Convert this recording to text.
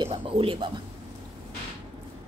বাবা, ওলে বাবা।